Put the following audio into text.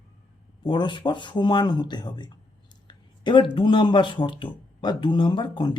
পরস্পর সমান হতে হবে। এবার 2 নাম্বার শর্ত বা 2 নাম্বার কন্ডিশন।